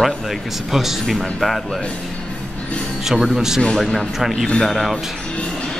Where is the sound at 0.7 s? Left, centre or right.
Centre.